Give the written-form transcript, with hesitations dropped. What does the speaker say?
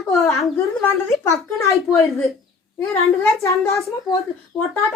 அங்கிருந்து வந்தது பக்குன்னு ஆகி போயிடுது. ரெண்டு பேரும் சந்தோஷமா போத்து ஒட்டாட்டம்.